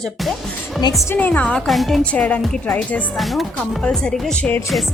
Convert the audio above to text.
చెప్తే నెక్స్ట్ నేను ఆ కంటెంట్ చేయడానికి ట్రై చేస్తాను. కంపల్సరీగా షేర్.